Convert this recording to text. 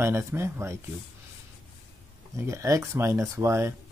Minus में Y cube, ठीक है, x minus Y.